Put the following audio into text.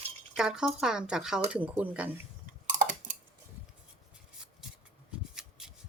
การ์ดข้อความจากเขาถึงคุณกัน